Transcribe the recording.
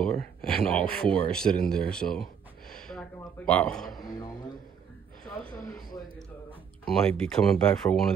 And all four are sitting there, so wow. Might be coming back for one of